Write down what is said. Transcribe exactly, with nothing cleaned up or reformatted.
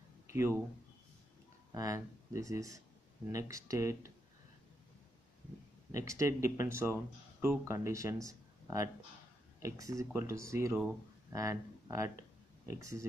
Q, and this is next state. Next state depends on two conditions, at x is equal to zero and at x is